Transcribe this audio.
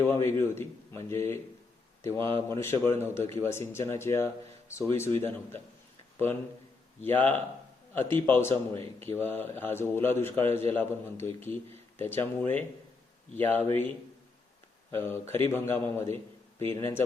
तेव्हा वेगळी होती, म्हणजे तेव्हा मनुष्यबळ नव्हतं किंवा सिंचनाच्या सोयीसुविधा नव्हत्या. पण या अतिपावसामुळे किंवा हा जो ओला दुष्काळ ज्याला आपण म्हणतो आहे की त्याच्यामुळे यावेळी खरीप हंगामामध्ये पेरण्यांचा.